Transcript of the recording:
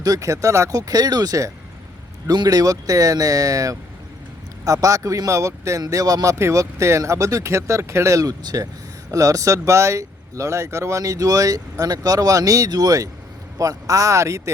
બધું ખેતર આખું ખેડ્યું છે ડુંગળી વખતે ને આ પાક વીમા વખતે ને દેવા માફી વખતે ને આ બધું ખેતર ખેડેલું જ છે. એટલે હર્ષદભાઈ લડાઈ કરવાની જ હોય અને કરવાની જ હોય, પણ આ રીતે.